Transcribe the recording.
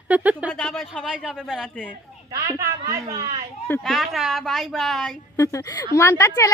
তোমরা যাবে, সবাই যাবে বেড়াতে। Tata bye bye. Tata bye bye. মন্তার ছেলে।